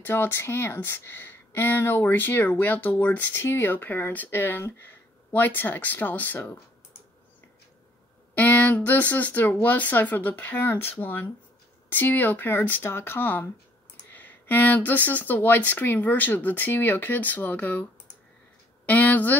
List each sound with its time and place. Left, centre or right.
0.0 s speech: left
8.4 s speech: left
18.9 s speech: centre